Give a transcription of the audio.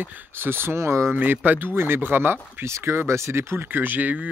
Ce sont mes Padous et mes Brahma, puisque c'est des poules que j'ai eues.